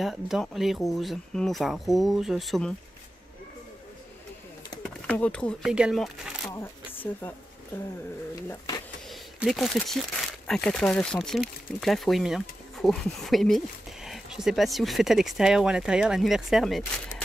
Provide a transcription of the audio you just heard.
Dans les roses, enfin rose, saumon. On retrouve également, alors là, ça va là, les confettis à 89 centimes. Donc là, il faut aimer, hein. Faut aimer. Je sais pas si vous le faites à l'extérieur ou à l'intérieur l'anniversaire, mais